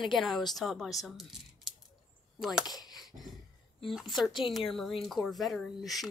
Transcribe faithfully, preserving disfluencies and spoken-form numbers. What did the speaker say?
And again, I was taught by some, like, thirteen-year Marine Corps veteran to shoot.